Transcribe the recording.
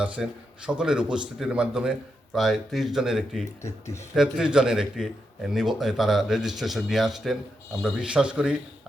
আছেন, সকলের উপস্থিতির মাধ্যমে প্রায় 30 জনের একটি 33 জনের একটি তারা রেজিস্ট্রেশন নিয়ে আসতেন। আমরা বিশ্বাস করি।